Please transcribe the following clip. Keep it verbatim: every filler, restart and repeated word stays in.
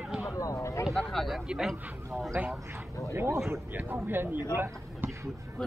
นักข่าวจากอังกฤษไหม ไป โอ้ เพลหนีกูละ